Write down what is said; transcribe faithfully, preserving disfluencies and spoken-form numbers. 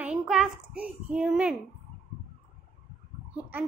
Minecraft human.